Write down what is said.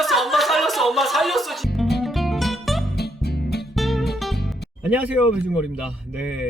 엄마 살렸어, 엄마 살렸어. 안녕하세요, 배중걸입니다. 네,